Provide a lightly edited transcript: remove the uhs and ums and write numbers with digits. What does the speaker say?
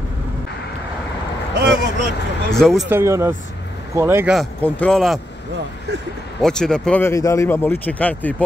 Ajmo, braćo. Zaustavio nas kolega, kontrola. Da. Hoće da proveri da li imamo lične karte i